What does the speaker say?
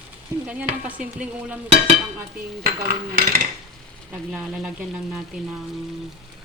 Ganyan lang kasimpleng ulam, guys, ang ating gagawin ngayon. Naglalagyan lang natin ng